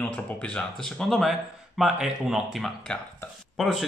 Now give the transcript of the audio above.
Troppo pesante secondo me, ma è un'ottima carta. Poi.